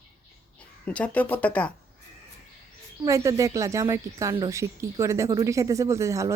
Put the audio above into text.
জাতীয় পতাকা। তোমরাই তো দেখলা যে আমার কি কাণ্ড, সে কি করে দেখো রুটি খাইতেছে, বলতেছে হালুয়া।